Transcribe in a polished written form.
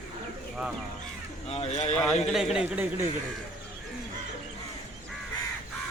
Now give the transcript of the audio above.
हा हा. हा, या या. हा, इकडे इकडे इकडे इकडे इकडे इकडे.